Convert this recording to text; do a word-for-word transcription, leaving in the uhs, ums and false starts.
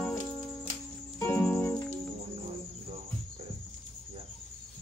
Uno, dos, tres, ya.